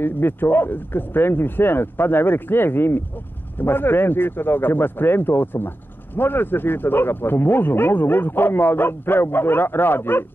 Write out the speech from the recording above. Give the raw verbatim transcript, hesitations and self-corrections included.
Biti spremiti seno, pada je velik snijeg zimi. Treba spremiti, treba spremiti ovcama. Može li se živjeti od ovoga posla? Pa može, može, može ko ima pre radi.